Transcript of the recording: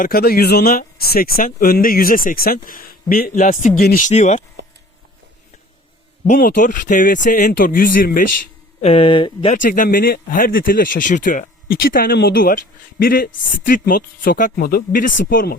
Arkada 110'a 80, önde 100'e 80 bir lastik genişliği var. Bu motor TVS Ntorq 125 gerçekten beni her detayıyla şaşırtıyor. İki tane modu var. Biri street mod, sokak modu, biri spor mod.